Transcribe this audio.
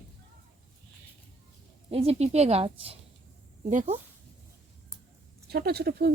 এই যে পিঁপে গাছ দেখো, ছোট ছোট ফুল।